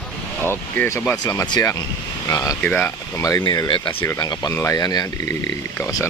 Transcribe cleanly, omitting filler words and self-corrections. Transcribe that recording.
Oke sobat, selamat siang. Nah, kita kembali nih lihat hasil tangkapan nelayan ya di kawasan.